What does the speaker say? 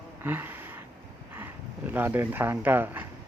เวลาเดินทางก็